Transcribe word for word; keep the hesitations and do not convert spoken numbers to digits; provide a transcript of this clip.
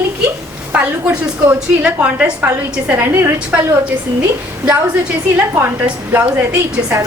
దీనికి పళ్ళు కూడా చూసుకోవచ్చు. ఇలా కాంట్రాస్ట్ పళ్ళు ఇచ్చేసారండి. రిచ్ పళ్ళు వచ్చేసింది. బ్లౌజ్ వచ్చేసి ఇలా కాంట్రాస్ట్ బ్లౌజ్ అయితే ఇచ్చేసారు.